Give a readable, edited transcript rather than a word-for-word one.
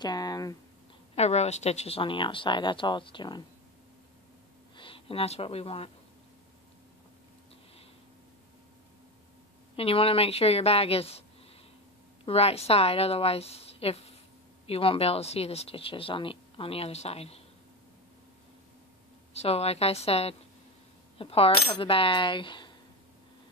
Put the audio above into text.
A row of stitches on the outside. That's all it's doing. And that's what we want. And you want to make sure your bag is right side, otherwise if you won't be able to see the stitches on the other side. So like I said, the part of the bag